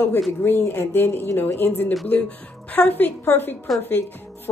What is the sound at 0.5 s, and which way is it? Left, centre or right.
Speech, left.